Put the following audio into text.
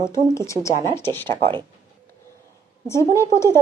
নতুন কিছু জানার চেষ্টা করে। জীবনের প্রতি।